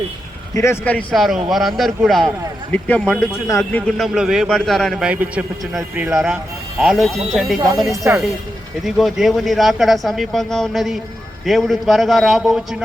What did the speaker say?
తిరస్కరిస్తారో వారందరూ కూడా నిత్యం మండుచున్న అగ్నిగుండంలో వేయబడతారని బైబిల్ చెప్పుచున్నది. ప్రియులారా, ఆలోచించండి, గమనించండి. ఇదిగో దేవుని రాకడ సమీపంగా ఉన్నది. దేవుడు త్వరగా రాబోచున్నాడు.